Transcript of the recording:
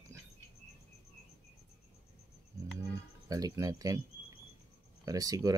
Balik natin para siguro.